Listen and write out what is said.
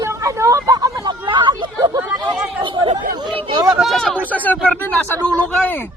Yung ano, baka malaglag. Tawa ka sa busa, Sir Ferdie, nasa dulo ka eh.